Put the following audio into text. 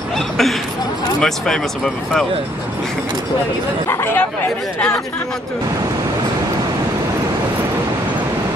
Most famous I've ever felt. Even if you want to.